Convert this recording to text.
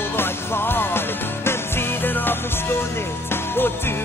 Var kvar. Men tiden har försvunnit och du.